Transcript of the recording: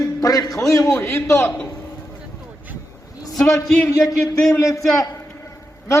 Брехливу гідоту. Сватів, які дивляться на